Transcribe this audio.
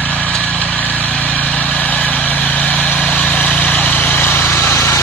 (no speech)